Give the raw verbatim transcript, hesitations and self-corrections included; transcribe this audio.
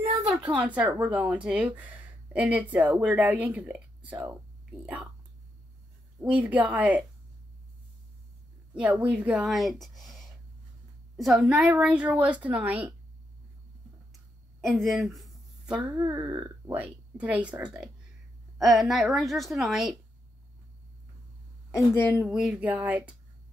Another concert we're going to, and it's uh, Weird Al Yankovic. So, yeah. We've got, yeah, we've got, so Night Ranger was tonight, and then third, wait, today's Thursday. Uh, Night Ranger's tonight, and then we've got